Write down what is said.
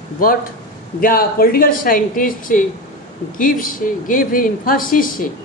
But the political scientists give emphasis.